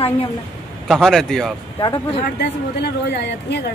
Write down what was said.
आई हमने। कहाँ रहती हो आप? 8-10 बोतलें रोज आ जाती हैं।